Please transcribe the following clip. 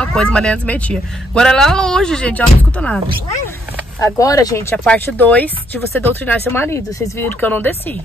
Coisa, Mariana se metia. Agora lá longe, gente, ela não escuta nada. Agora, gente, a parte 2 de você doutrinar seu marido. Vocês viram que eu não desci.